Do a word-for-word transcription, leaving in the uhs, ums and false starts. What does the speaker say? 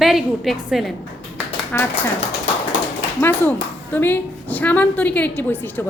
Very good, excellent. আচ্ছা মাসুম, তুমি সামান্তরিকের একটি বৈশিষ্ট্য বলো।